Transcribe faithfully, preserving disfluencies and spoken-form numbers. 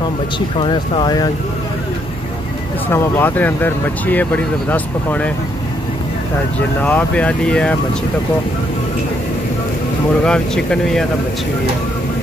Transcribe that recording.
मच्छी खाने आए इस्लामाबाद के अंदर मच्छी है बड़ी ज़बरदस्त पकाने। ते जनाब आली है मच्छी तको, मुर्गा भी चिकन भी है तो मच्छी भी है।